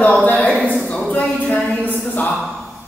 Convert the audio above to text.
绕在 X 轴转一圈，一个是个啥？